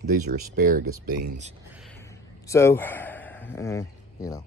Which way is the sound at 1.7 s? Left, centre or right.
Centre.